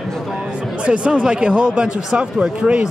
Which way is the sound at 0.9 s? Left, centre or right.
Right.